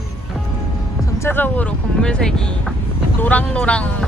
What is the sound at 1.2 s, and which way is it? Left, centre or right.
Speech, centre.